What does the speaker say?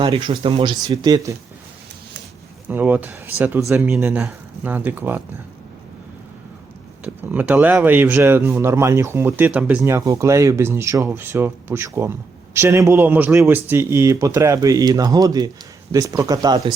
Фонарик щось там може світити. От, все тут замінене на адекватне. Типу, металеве і вже, ну, нормальні хомути, там без ніякого клею, без нічого, все пучком. Ще не було можливості і потреби, і нагоди десь прокататись.